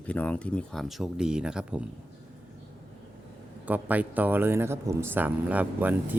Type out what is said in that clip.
พี่น้องที่มีความโชคดีนะครับผม ก็ไปต่อเลยนะครับผมสำหรับวันที่